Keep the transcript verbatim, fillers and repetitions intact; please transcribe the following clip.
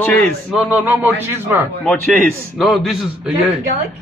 Cheese. No, no, no more cheese, man. More cheese. No, this is, uh, yeah. Garlic?